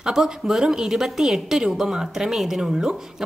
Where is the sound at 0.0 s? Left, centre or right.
Centre.